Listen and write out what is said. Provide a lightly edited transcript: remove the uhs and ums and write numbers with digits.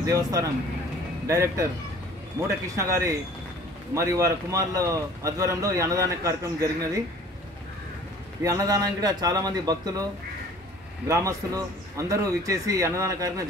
దేవస్థానం director మూట కృష్ణ గారి మరియు వారి కుమారుల ఆధ్వర్యంలో ఈ అన్నదాన కార్యక్రమం జరిగినది. ఈ అన్నదానానికి కూడా చాలామంది భక్తులు, గ్రామస్తులు అందరూ విచ్చేసి ఈ అన్నదాన కార్యక్రమం.